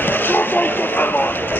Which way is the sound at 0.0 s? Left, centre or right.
Left.